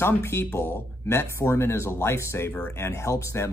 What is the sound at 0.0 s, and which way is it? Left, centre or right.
Speech, left.